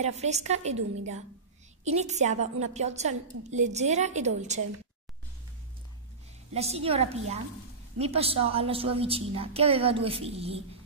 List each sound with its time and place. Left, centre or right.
0.0 s a woman's voice: centre
1.9 s a woman's voice: centre
6.5 s speech: centre